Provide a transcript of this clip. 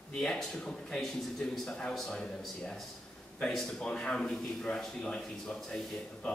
The extra complications of doing stuff outside of MCS based upon how many people are actually likely to uptake it above.